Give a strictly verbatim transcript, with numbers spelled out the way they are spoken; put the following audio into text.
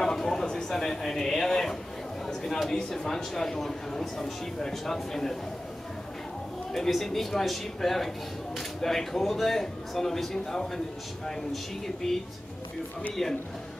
Das ist eine, eine Ehre, dass genau diese Veranstaltung an unserem Skiberg stattfindet. Denn wir sind nicht nur ein Skiberg der Rekorde, sondern wir sind auch ein, ein Skigebiet für Familien.